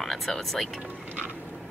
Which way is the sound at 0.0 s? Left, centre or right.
Centre.